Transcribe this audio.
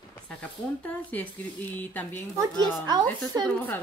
Sacapuntas y también Und die ist auch este es otro borrador.